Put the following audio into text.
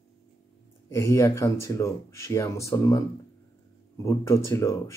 এহিয়া খান ছিল শিয়া মুসলমান, ভুট্টো ছিল।